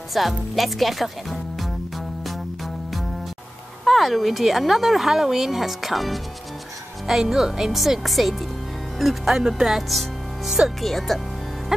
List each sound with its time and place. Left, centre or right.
0.1 s speech: centre
2.2 s music: centre
3.8 s speech: centre